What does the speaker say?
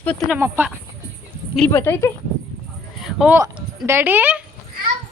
ಬತ್ತು ನಮ್ಮಪ್ಪ ಇಲ್ಲಿ ಬತ್ತೈತೆ. Oh daddy.